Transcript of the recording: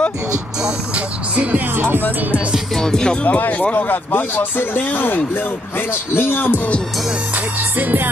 Sit down. Sit down. Bitch, sit down. Little bitch, be humble. Sit down.